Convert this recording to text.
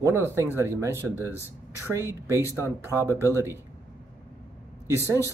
One of the things that he mentioned is trade based on probability. Essentially,